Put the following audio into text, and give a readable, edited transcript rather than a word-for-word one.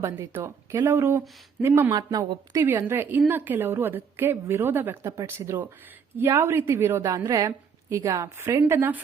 ಬಂದಿತ್ತು. ಕೆಲವರು ನಿಮ್ಮ ಮಾತನ್ನ ಒಪ್ತೀವಿ ಅಂದ್ರೆ, ಇನ್ನ ಕೆಲವರು ಅದಕ್ಕೆ ವಿರೋಧ ವ್ಯಕ್ತಪಡಿಸಿದ್ರು. ಯಾವ ರೀತಿ ವಿರೋಧ ಅಂದ್ರೆ, ಈಗ ಫ್ರೆಂಡ್ನ.